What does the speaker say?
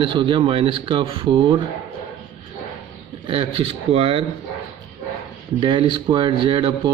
हो गया minus का 4 x square del square z upon।